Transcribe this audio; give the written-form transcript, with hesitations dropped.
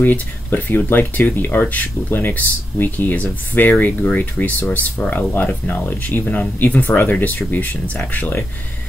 But if you would like to, the ArchLinux Wiki is a very great resource for a lot of knowledge, even for other distributions, actually.